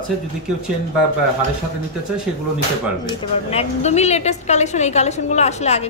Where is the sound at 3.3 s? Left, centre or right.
Centre.